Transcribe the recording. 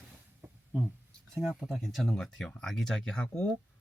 생각보다 괜찮은 것 같아요. 아기자기하고.